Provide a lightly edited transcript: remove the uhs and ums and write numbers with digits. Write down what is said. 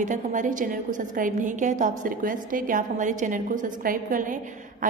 अभी तक हमारे चैनल को सब्सक्राइब नहीं किया है तो आपसे रिक्वेस्ट है कि आप हमारे चैनल को सब्सक्राइब कर लें।